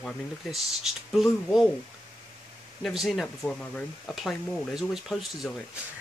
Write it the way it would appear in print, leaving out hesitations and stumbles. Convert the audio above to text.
I mean, look at this, just a blue wall. Never seen that before in my room. A plain wall. There's always posters on it.